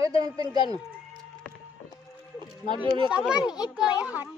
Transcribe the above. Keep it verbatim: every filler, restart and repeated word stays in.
Ito yung pinggan. Magluluto ko. Someone eat my hot.